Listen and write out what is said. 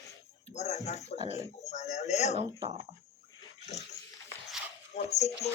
วรันรัตน์คนเก่งคงมาแล้วแล้ว ต้องต่อ หมด10 โมง